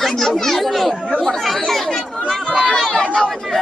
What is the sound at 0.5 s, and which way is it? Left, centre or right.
Children playing, centre.